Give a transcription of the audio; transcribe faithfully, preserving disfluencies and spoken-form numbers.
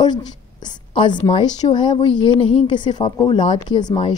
और आजमाइश जो है वो ये नहीं कि सिर्फ आपको औलाद की आजमाइश।